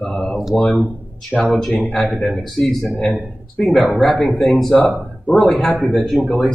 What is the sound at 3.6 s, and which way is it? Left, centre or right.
A man's voice, centre.